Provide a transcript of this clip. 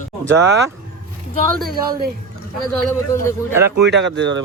যা। জল দে, জল দে, এটা জলের বোতল দে, 20 টাকা। এটা 20 টাকা দিয়ে।